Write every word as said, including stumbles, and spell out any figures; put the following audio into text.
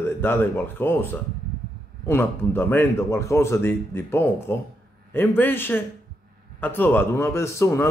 Dare qualcosa, un appuntamento, qualcosa di, di poco, e invece ha trovato una persona.